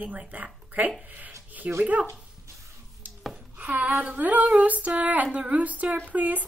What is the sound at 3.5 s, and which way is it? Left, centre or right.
Speech, right.